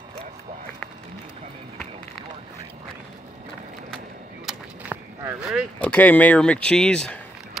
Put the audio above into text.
All right, ready? Okay, Mayor McCheese.